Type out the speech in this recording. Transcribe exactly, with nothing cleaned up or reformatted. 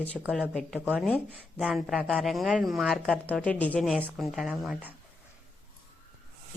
చుక్కలు పెట్టుకొని దాని ప్రకారంగా మార్కర్ తోటి డిజైన్ వేసుకుంటాడు అన్నమాట.